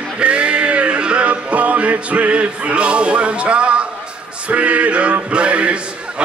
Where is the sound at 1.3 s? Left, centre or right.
Right.